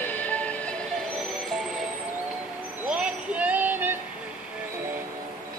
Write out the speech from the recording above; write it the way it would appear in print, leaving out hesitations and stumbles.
Why can't it be?